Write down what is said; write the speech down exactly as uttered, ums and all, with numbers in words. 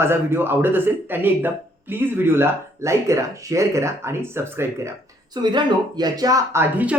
माझा व्हिडिओ आवडत असेल त्यांनी एकदा प्लीज व्हिडिओला लाईक करा, शेअर करा आणि सबस्क्राईब करा. सो मित्रांनो, याच्या आधीच्या